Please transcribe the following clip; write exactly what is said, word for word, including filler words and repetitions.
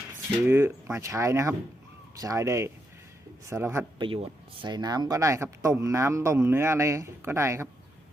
ซื้อมาใช้นะครับ ใช้ได้ สารพัดประโยชน์ใส่น้ำก็ได้ครับ ต้มน้ำต้มเนื้ออะไรก็ได้ครับ